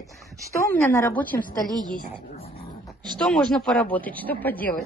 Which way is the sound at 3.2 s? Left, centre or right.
Centre.